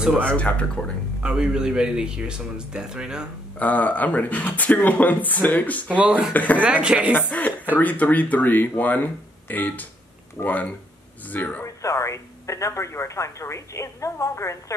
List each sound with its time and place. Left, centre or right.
0.4 s speech: left
1.2 s a man's voice: centre
3.5 s speech: left
5.9 s speech: right
6.3 s speech: left
6.6 s speech: right
7.3 s speech: left
11.6 s speech: left